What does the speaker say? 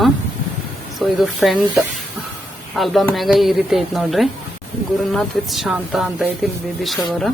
So ಇದು front album ಮ್ಯಾಗ ಈ ರೀತಿ ಐತಿ ನೋಡ್ರಿ. ಗುರುನಾಥ್ ವಿತ್ ಶಾಂತ ಅಂತ ಐತಿ ಇಲ್ಲಿ ಬೇಬಿ ಶವರ್.